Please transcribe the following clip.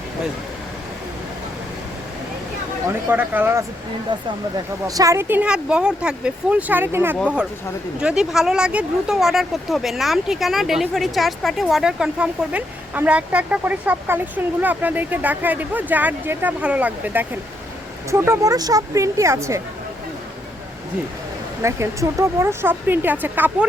এই যে। অনেক কটা কালার আছে, প্রিন্ট আছে, আমরা দেখাবো আপনাদের। 3.5 হাত বহর থাকবে, ফুল 3.5 হাত বহর। 3.5। যদি ভালো লাগে দ্রুত অর্ডার করতে হবে। নাম, ঠিকানা, ডেলিভারি চার্জ পাঠিয়ে অর্ডার কনফার্ম করবেন। আমরা একটা একটা করে সব কালেকশনগুলো আপনাদেরকে দেখায় দেবো, যার যেটা ভালো লাগবে। দেখেন, ছোট বড় সব প্রিন্টই আছে। জি। দেখেন, ছোট বড় সব প্রিন্টই আছে। কাপড়।